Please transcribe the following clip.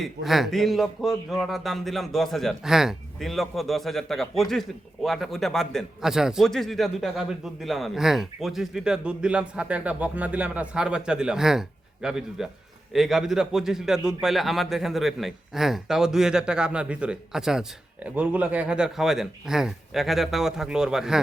3 লক্ষ জোড়াটার দাম দিলাম 10,000। 3,10,000 টাকা। 25, ওইটা বাদ দেন। আচ্ছা আচ্ছা। 25 লিটার দুটা গাভীর দুধ দিলাম আমি। 25 লিটার দুধ দিলাম, সাথে একটা বকনা দিলাম, একটা ষাঁড় বাচ্চা দিলাম। গাভী দুটা, এই গাভী দুটা 25 লিটার দুধ পাইলে আমার দেখেন রেট নাই। তাও 2000 টাকা আপনার ভিতরে। আচ্ছা আচ্ছা। গরুগুলাকে 1000 খাওয়াই দেন। 1000 তাও থাকলো ওর বাড়ি।